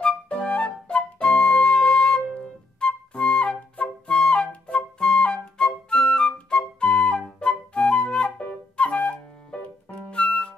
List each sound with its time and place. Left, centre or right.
0.0 s flute: centre